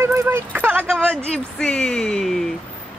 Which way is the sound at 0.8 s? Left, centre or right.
Centre.